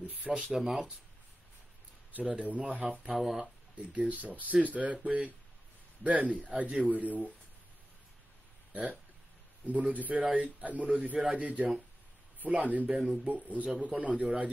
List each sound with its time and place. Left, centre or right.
0.0 s speech: right
0.5 s speech: centre
2.2 s speech: right
3.1 s speech: centre
3.9 s speech: right
9.7 s a man's voice: right
12.9 s speech: centre
13.2 s speech: right